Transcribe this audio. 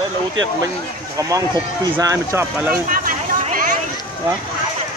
លូទៀតមិញកំងគ្រប់ពីសាឲ្យមកចប់ឥឡូវបាទ។